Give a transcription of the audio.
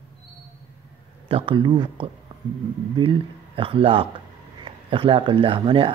तख़ल्लुक़ bill अखलाक, अखलाक अल्लाह माने।